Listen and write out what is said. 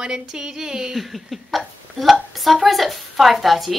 Morning, TG. Supper is at 5:30.